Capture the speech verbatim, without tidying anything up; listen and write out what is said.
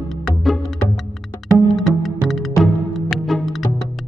(no speech)